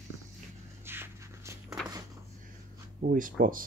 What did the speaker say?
Always spots.